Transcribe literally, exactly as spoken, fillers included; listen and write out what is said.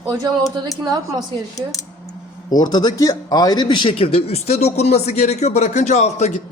Hocam, ortadaki ne yapması gerekiyor? Ortadaki ayrı bir şekilde üste dokunması gerekiyor. Bırakınca alta gitmesi.